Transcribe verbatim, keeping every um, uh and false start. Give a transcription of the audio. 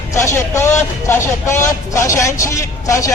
सहाशे एकावन्न, सहाशे एकावन्न, सहाशे ऐंशी, सहाशे.